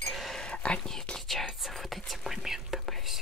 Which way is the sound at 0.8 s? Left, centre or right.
Centre.